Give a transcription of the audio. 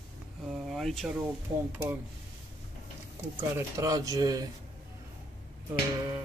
Aici are o pompă cu care trage.